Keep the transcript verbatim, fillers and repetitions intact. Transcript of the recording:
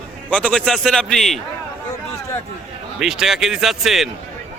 কত করে চাচ্ছেন আপনি? বিশ টাকা কেজি চাচ্ছেন।